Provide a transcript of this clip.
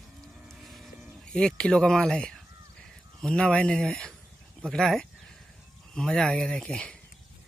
1 kilo का माल है, मुन्ना भाई ने पकड़ा है, मज़ा आ गया देखे।